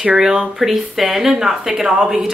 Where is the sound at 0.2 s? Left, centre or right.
Centre.